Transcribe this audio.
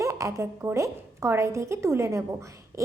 এক এক করে কড়াই থেকে তুলে নেব।